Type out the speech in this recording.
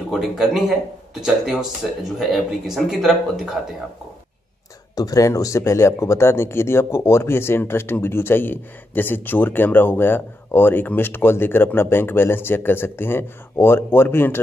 Recording करनी है। तो चलते हैं उस जो है एप्लीकेशन की तरफ और दिखाते हैं आपको। तो फ्रेंड, उससे पहले आपको बता दें कि यदि आपको और भी ऐसे इंटरेस्टिंग वीडियो चाहिए, जैसे चोर कैमरा हो गया और एक मिस्ड कॉल देकर अपना bank balance check कर सकते हैं और भी।